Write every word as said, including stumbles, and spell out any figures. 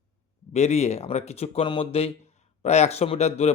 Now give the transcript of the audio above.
বেরিয়ে আমরা কিছুক্ষণের মধ্যেই প্রায় একশো মিটার দূরে।